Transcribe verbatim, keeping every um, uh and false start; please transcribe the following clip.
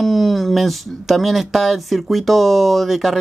También está el circuito de carretera.